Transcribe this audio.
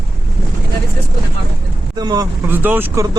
І навіть зв'язку нема роумінгу. Йдемо вздовж кордону.